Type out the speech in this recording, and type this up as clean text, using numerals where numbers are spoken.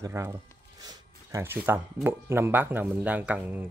Ground. Hàng sưu tầm, năm bác nào mình đang cần.